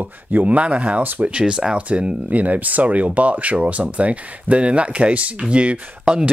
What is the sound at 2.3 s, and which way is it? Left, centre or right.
Speech, right.